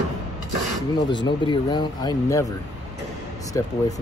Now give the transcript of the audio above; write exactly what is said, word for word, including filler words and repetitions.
Even though there's nobody around, I never step away from